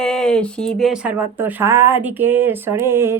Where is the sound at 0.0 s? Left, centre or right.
Centre.